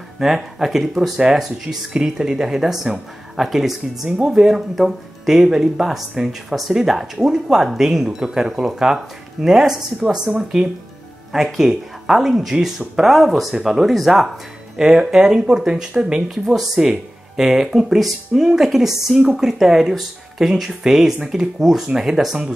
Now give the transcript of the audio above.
né, aquele processo de escrita ali da redação. Aqueles que desenvolveram, então, teve ali bastante facilidade. O único adendo que eu quero colocar nessa situação aqui é que, além disso, para você valorizar, era importante também que você cumprisse um daqueles 5 critérios que a gente fez naquele curso, na redação do